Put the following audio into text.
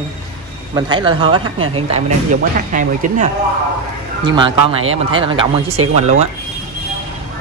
Mình thấy là hơn SH nha, hiện tại mình đang sử dụng SH219 ha. Nhưng mà con này mình thấy là nó rộng hơn chiếc xe của mình luôn á.